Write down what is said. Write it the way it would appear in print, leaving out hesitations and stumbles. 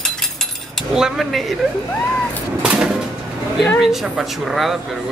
Lemonade. Bien pinche apachurrada, pero.